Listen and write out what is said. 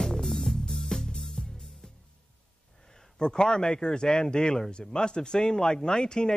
For car makers and dealers, it must have seemed like